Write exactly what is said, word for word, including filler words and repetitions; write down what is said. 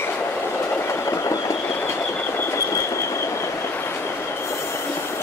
(no speech)